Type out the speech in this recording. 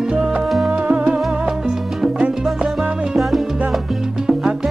Entonces, mamita linda, ¿a qué?